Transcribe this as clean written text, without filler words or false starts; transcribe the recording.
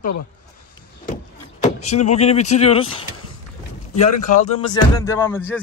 Baba. Şimdi bugünü bitiriyoruz. Yarın kaldığımız yerden devam edeceğiz.